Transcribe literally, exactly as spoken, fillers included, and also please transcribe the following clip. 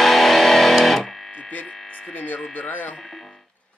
Теперь скример убираю.